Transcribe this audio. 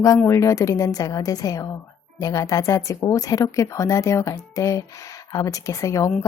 영광 올려드리는 자가 되세요. 내가 낮아지고 새롭게 변화되어 갈 때 아버지께서 영광